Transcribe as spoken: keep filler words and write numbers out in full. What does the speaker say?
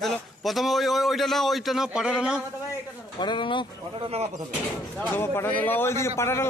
প্রথমে ওই ওইটা নাও, ওইটা নাও, পাটাটা নাও, পাটাটা নাও, পাটাটা নাও প্রথমে, প্রথমে পাটাটা নাও, ওইদিকে পাটাটা।